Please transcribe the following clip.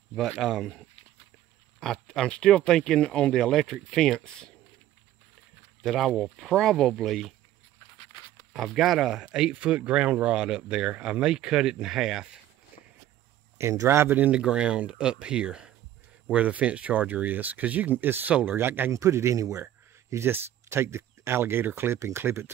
But I'm still thinking on the electric fence that I will probably, I've got a 8-foot ground rod up there. I may cut it in half and drive it in the ground up here where the fence charger is, because you can, it's solar. I can put it anywhere. You just take the alligator clip and clip it.